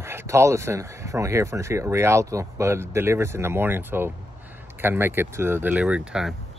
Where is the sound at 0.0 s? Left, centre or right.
Centre.